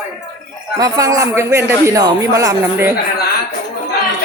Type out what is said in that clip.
มาฟังลำกังเว้นเด้อพี่น้อง มีหมอลำนำเด้อ